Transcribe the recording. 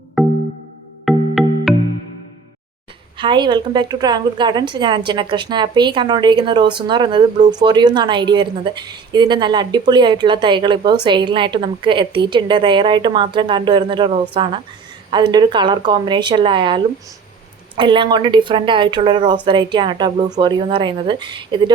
Hi, welcome back to Travancore Gardens. ഞാൻ അഞ്ജന കൃഷ്ണ. അപ്പോൾ ഈ കണ്ടുകൊണ്ടിരിക്കുന്ന റോസ് എന്ന് പറയുന്നത് blue for you എന്നാണ് ഐഡിയ വരുന്നത്. ഇതിന്റെ നല്ല അടിപൊളിയായിട്ടുള്ള തൈകൾ ഇപ്പോൾ സെയിലിനായിട്ട് നമുക്ക് എത്തിയിട്ടുണ്ട്. റെയറായിട്ട് മാത്രം കണ്ടുവരുന്നൊരു റോസാണ്. അതിന്റെ ഒരു കളർ കോമ്പിനേഷനിലായാലും എല്ലാം കൊണ്ട് ഡിഫറെന്റ് ആയിട്ടുള്ളൊരു റോസ് വെറൈറ്റിയാണ് കേട്ടോ blue for you എന്ന് പറയുന്നത്. ഇതിന്റെ.